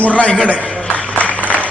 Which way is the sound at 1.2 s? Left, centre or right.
Left.